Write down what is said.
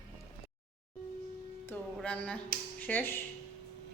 তো রান্না শেষ।